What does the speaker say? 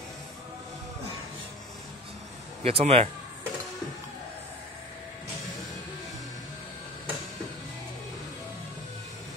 Get some air.